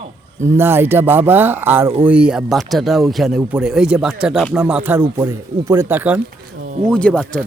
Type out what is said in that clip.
না, এটা বাবা আর ওই বাচ্চাটা ওইখানে উপরে, ওই যে বাচ্চাটা আপনার মাথার উপরে, উপরে তাকান, ওই যে বাচ্চাটা।